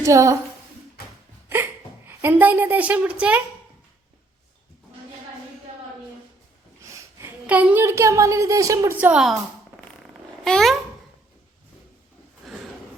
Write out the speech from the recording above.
പിടിച്ചോ? എന്താ ഇതിനെ ദേഷ്യം പിടിച്ചേ? കഞ്ഞി കുടിക്കാൻ പറഞ്ഞിട്ട് ദേഷ്യം പിടിച്ചോ? ഏ?